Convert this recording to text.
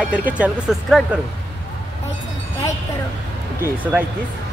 करके चैनल को सब्सक्राइब करो। लाइक करो। Okay so guys please.